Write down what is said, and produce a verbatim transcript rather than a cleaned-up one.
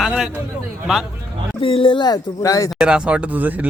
माग. पिलेला आहे तू. काय तर असं वाटत तुझं.